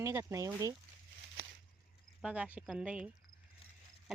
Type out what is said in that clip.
निघत नाही एवढी. बघा अशी कंद आहे.